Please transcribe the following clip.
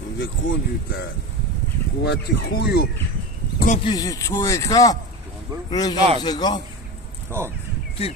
Mówię, kurwiu teraz. Kurwa, ty chuju. Kopiesz człowieka leżącego? Tak. Ty.